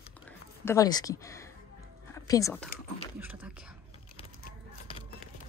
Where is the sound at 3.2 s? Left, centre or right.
Centre.